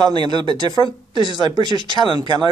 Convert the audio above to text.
Something a little bit different. This is a British Challen piano